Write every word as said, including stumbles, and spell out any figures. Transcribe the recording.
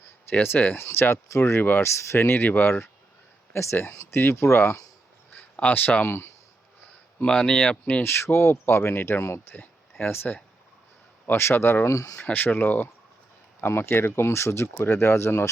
ঠিক আছে, Chandpur reverse, Feni river, ঠিক আছে, ত্রিপুরা, আসাম, মানে আপনি সব পাবেন এটার মধ্যে, ঠিক আছে। অসাধারণ আসলে আমাকে এরকম সুযোগ করে দেওয়ার জন্য।